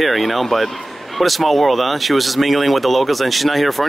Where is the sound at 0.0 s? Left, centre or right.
Centre.